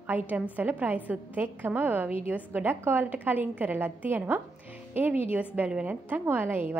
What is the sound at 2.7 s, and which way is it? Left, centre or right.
A woman's voice, right.